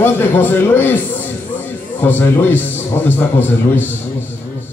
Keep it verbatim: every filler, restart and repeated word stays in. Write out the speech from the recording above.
Levante José Luis. José Luis, ¿dónde está José Luis?